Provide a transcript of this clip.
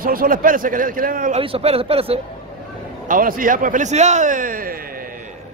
Solo espérese, que le aviso, espérese, espérese. Ahora sí, ya pues, felicidades.